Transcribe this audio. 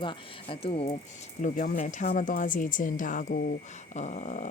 ကသူ့ကိုဘယ်လိုပြောမလဲထားမသွားစေချင်တာကိုအာ။